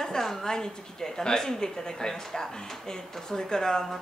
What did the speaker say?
皆さん毎日来て楽しんでいただきました。それからま